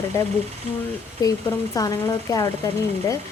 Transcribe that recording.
അവരുടെ ബുക്കും പേപ്പറും സാധനങ്ങളൊക്കെ അവിടെ തന്നെ ഉണ്ട്.